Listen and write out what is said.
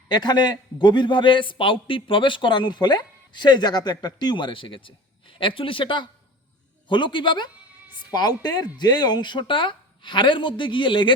এখানে গভীরভাবে স্পাউটটি প্রবেশ করানোর ফলে সেই জায়গাতে একটা টিউমার এসে গেছে। অ্যাকচুয়ালি সেটা হলো কিভাবে? স্পাউটের যে অংশটা হাড়ের মধ্যে গিয়ে লেগে।